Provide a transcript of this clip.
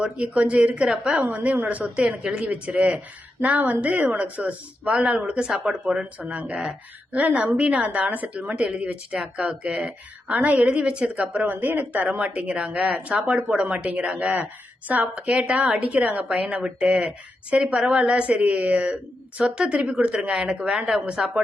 கொஞ்சம் இருக்கிறப்ப அவங்க வந்து உன்னோட சொத்தை எனக்கு எழுதி வச்சிரு, நான் வந்து உனக்கு வாழ்நாள் முழுக்க சாப்பாடு போடுறேன்னு சொன்னாங்க. அதெல்லாம் நம்பி நான் தான செட்டில்மெண்ட் எழுதி வச்சுட்டேன் அக்காவுக்கு. ஆனால் எழுதி வச்சதுக்கு அப்புறம் வந்து எனக்கு தர மாட்டேங்கிறாங்க, சாப்பாடு போட மாட்டேங்கிறாங்க. கேட்டால் அடிக்கிறாங்க பையனை விட்டு. சரி பரவாயில்ல, சரி சொத்தை திருப்பி கொடுத்துருங்க, எனக்கு வேண்டாம் உங்கள் சாப்பாடு.